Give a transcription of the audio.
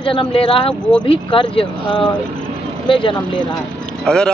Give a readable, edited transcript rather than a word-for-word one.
जन्म ले रहा है वो भी कर्ज में जन्म ले रहा है। अगर।